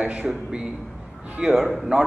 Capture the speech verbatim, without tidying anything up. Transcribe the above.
I should be here, not.